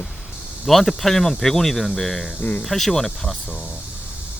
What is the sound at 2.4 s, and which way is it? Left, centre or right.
Speech, left.